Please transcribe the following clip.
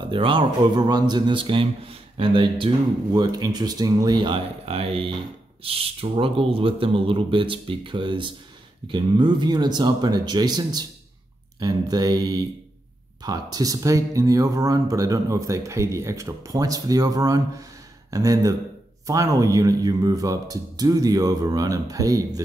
There are overruns in this game, and they do work interestingly. I struggled with them a little bit because you can move units up and adjacent, and they participate in the overrun, but I don't know if they pay the extra points for the overrun. And then the final unit you move up to do the overrun and pay the